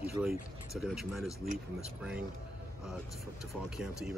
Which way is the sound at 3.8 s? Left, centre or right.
Centre.